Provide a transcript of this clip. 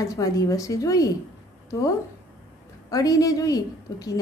પાંચમા દિવસે જોઈએ તો અડીને જોઈએ તો.